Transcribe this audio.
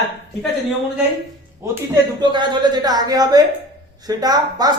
ঠিক আছে, নিয়ম অনুযায়ী অতীতে দুটো কাজ হলে যেটা আগে হবে সেটা পাস্ট।